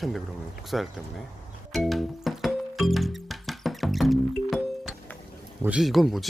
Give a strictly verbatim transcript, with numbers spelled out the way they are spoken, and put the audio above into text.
텐데 그러면 독사열 때문에. 뭐지? 이건 뭐지?